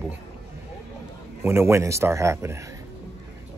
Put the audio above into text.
When the winning start happening.